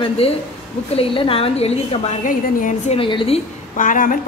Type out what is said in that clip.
வந்து புக்கில் இல்லை, நான் வந்து எழுதியிருக்கேன் பாருங்க. இதை நீ என்ன செய்யணும், எழுதி பாராமல்.